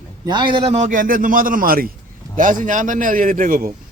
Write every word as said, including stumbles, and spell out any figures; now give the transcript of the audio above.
ഞാൻ ഇതെല്ലാം നോക്കി എന്റെ എന്തുമാത്രം മാറി. ലാസ്റ്റ് ഞാൻ തന്നെ അത് ചെയ്തിട്ടേക്ക് പോകും.